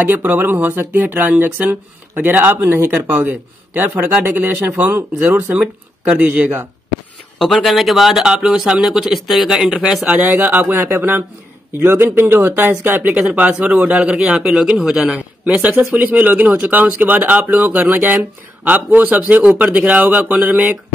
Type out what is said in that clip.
आगे प्रॉब्लम हो सकती है, ट्रांजैक्शन वगैरह आप नहीं कर पाओगे। तो यार फड़का डिक्लेरेशन फॉर्म जरूर सबमिट कर दीजिएगा। ओपन करने के बाद आप लोगों के सामने कुछ इस तरह का इंटरफेस आ जाएगा। आपको यहाँ पे अपना लॉगिन पिन जो होता है इसका एप्लीकेशन पासवर्ड वो डाल करके यहाँ पे लॉगिन हो जाना है। मैं सक्सेसफुली इसमें लॉगिन हो चुका हूँ। उसके बाद आप लोगों को करना क्या है, आपको सबसे ऊपर दिख रहा होगा कॉर्नर में एक।